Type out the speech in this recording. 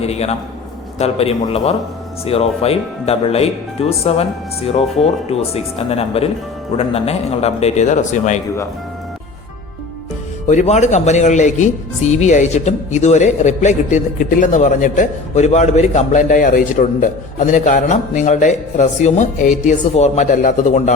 ഇരിക്കണം. താല്പര്യമുള്ളവർ 0588270426 എന്ന നമ്പറിൽ ഉടൻ തന്നെ നിങ്ങളുടെ അപ്ഡേറ്റ് ചെയ്ത റെസ്യൂം അയക്കുക. ഒരുപാട് കമ്പനികളിലേക്ക് സിവി അയച്ചിട്ടും ഇതുവരെ റിപ്ലൈ കിട്ടില്ലെന്ന് പറഞ്ഞിട്ട് ഒരുപാട് പേര് കംപ്ലൈൻ്റായി അറിയിച്ചിട്ടുണ്ട്. അതിന് കാരണം നിങ്ങളുടെ resume ATS format അല്ലാത്തത് കൊണ്ടാണ്.